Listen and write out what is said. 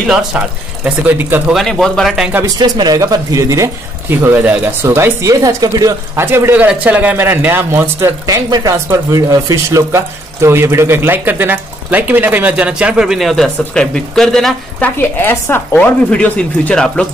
और शार्क, वैसे कोई दिक्कत होगा नहीं, बहुत बड़ा टैंक अभी स्ट्रेस में रहेगा पर धीरे धीरे ठीक हो जाएगा। सो गाइस ये था आज का वीडियो। आज का वीडियो अगर अच्छा लगा है मेरा नया मॉन्स्टर टैंक में ट्रांसफर फिश लोग का, तो ये वीडियो को एक लाइक कर देना, लाइक के बिना कहीं मत जाना, चैनल पर भी नहीं होता सब्सक्राइब भी कर देना, ताकि ऐसा और भी videos in future आप लोग।